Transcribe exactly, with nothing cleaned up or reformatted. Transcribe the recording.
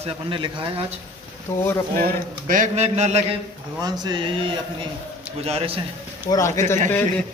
से अपन ने लिखा है आज। तो और अपने और बैग वैग ना लगे भगवान से यही अपनी गुजारिश है। और आगे चलते हैं।